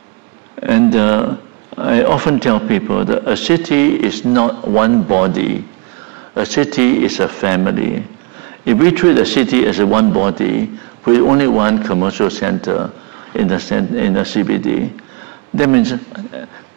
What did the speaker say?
And I often tell people that a city is not one body. A city is a family. If we treat a city as a one body with only one commercial center in the CBD, that means